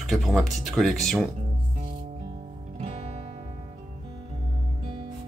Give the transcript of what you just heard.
Tout cas pour ma petite collection.